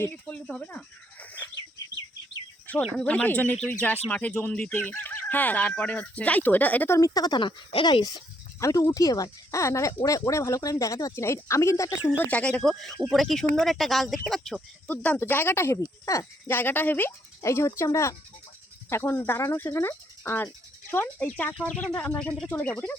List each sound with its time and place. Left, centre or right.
0.1 s speech: left
2.9 s speech: centre
7.1 s speech: left
8.6 s speech: left
12.3 s speech: centre
12.6 s speech: centre
14.8 s speech: left
15.2 s speech: left
15.8 s speech: left
16.5 s speech: left
17.4 s speech: left
21.2 s speech: left